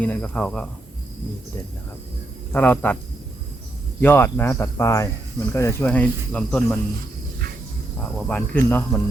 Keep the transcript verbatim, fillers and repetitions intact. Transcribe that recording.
นั่นก็เข้าก็ มีประเด็นนะครับ ถ้าเราตัด ยอดนะตัดปลาย มันก็จะช่วยให้ลำต้นมัน อ่าอวบบานขึ้นเนาะมัน